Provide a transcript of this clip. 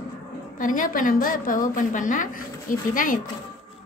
பாருங்கள், இப்போ நம்ம ஓப்பன் பண்ணால் இப்படி தான் இருக்கும்.